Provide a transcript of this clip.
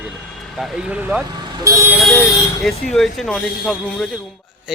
তা এই হলো লজ। টোটাল এখানে এসি রয়েছে, নন এসি সব রুম রয়েছে। রুম।